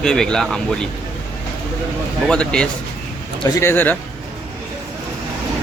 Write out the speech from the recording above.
काही वेगळा आंबोली. बघू आता टेस्ट कशी टेस्ट आहे रे.